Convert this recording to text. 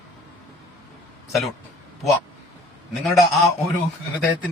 Salute. പോവാം. നിങ്ങളുടെ ആ ഒരു ഹൃദയത്തിന്റെ.